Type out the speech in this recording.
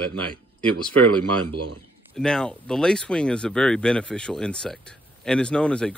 At night. It was fairly mind-blowing. Now, the lacewing is a very beneficial insect and is known as a